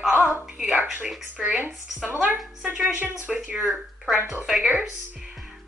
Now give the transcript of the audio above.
Up, you actually experienced similar situations with your parental figures.